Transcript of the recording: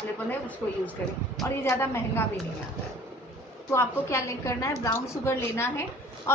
Available है उसको use करें, और ये ज़्यादा महंगा भी नहीं आता है। तो आपको क्या करना है, ब्राउन शुगर लेना है। और